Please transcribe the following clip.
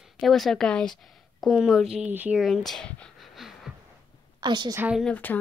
Hey, what's up, guys? Cool Emoji here, and I just had enough time.